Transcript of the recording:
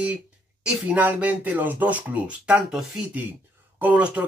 Y finalmente los dos clubes, tanto City como nuestro